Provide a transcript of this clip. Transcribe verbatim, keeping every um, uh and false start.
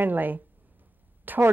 Finally,